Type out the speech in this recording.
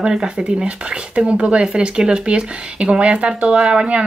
Poner calcetines porque tengo un poco de fresqui en los pies y como voy a estar toda la mañana.